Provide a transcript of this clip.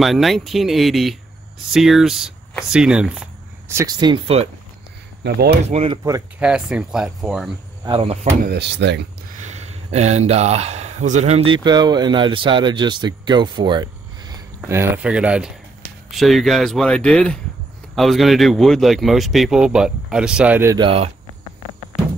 My 1980 Sears Sea Nymph, 16 foot. And I've always wanted to put a casting platform out on the front of this thing. And I was at Home Depot and I decided just to go for it. And I figured I'd show you guys what I did. I was going to do wood like most people, but I decided